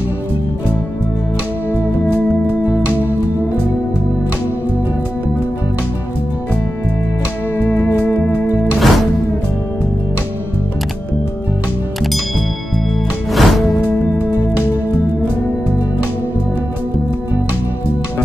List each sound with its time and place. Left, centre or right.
8.1 s music: left
8.7 s music: centre
13.3 s music: centre